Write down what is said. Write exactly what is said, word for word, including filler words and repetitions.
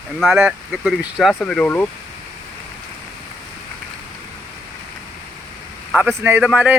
എന്നാലേ ഇതൊക്കെ ഒരു വിശ്വാസം വരുള്ളൂ. അപ്പം സ്നേഹിതന്മാരെ.